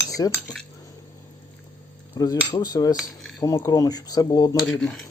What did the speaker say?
Сир розійшовся весь по макарону, щоб все було однорідно.